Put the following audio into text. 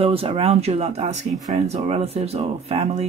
Those around you, not asking friends or relatives or family.